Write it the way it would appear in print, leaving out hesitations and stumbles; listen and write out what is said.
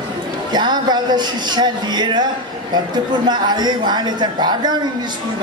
त्यहाँबाट शिक्षा लिएर भक्तपुरमा आए। उहाँले चाहिँ भागाउँ इङ्ग्लिस स्कुल।